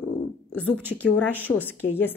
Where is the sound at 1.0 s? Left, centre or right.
Centre.